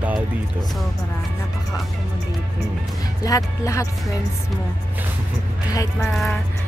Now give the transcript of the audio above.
Tao dito. Sobra. Napaka-accommodating. Lahat, lahat friends mo. Kahit ma.